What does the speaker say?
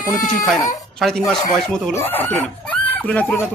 কোনো কিছুই খায় না। 3.5 মাস বয়স মতো হলো। তুলে না, তুলে না, তুলে না।